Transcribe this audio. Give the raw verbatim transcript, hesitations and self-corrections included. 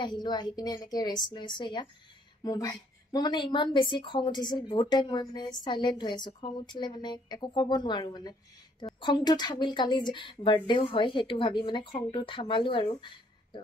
আহিলোঁ, আহি পিনে এনেকৈ ৰেষ্ট লৈ আছোঁ। এয়া মোবাইল। মোৰ মানে ইমান বেছি খং উঠিছিল, বহুত টাইম মই মানে চাইলেণ্ট হৈ আছোঁ। খং উঠিলে মানে একো ক'ব নোৱাৰোঁ মানে। তো খংটো থামিল, কালি বাৰ্থডেও হয়, সেইটো ভাবি মানে খংটো থামালোঁ আৰু।